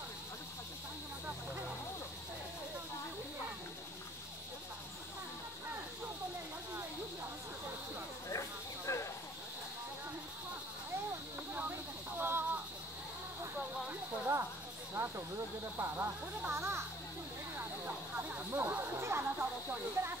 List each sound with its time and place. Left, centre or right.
8.3 s snake: left
12.2 s a sound: right
15.0 s snake: right
15.8 s speech: right
17.6 s snake: right